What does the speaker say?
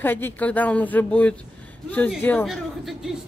Ходить, когда он уже будет все сделано. Во-первых, это 10.